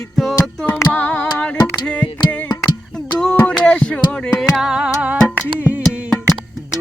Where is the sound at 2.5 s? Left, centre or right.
Left.